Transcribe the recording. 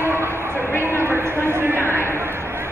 To ring number 29.